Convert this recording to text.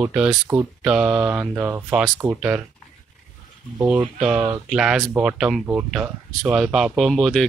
அந்த fast scooter boat, glass bottom boat. So அது போகும்போது.